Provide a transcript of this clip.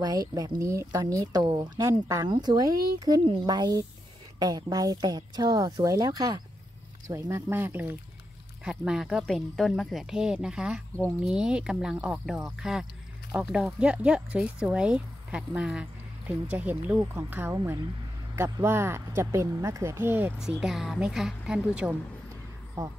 ไว้แบบนี้ตอนนี้โตแน่นปังสวยขึ้นใบ แตกใบแตกช่อสวยแล้วค่ะ สวยมากๆเลย ถัดมาก็เป็นต้นมะเขือเทศนะคะ วงนี้กำลังออกดอกค่ะ ออกดอกเยอะๆสวยๆ ถัดมาถึงจะเห็นลูกของเขาเหมือนกับว่าจะเป็นมะเขือเทศสีดาไหมคะท่านผู้ชม ออก